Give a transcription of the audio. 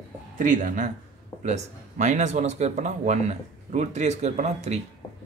3 தானே? Plus minus ஒன்னை square பண்ணால் 1, ரூட் 3 ஸ்கொயர் பண்ணால் 3.